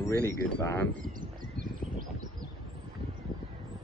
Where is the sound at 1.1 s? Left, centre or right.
Right.